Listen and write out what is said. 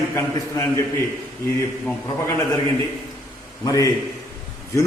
కనిపిస్తున్నాయని చెప్పి ఇది ప్రొపగండ జరిగింది. మరి.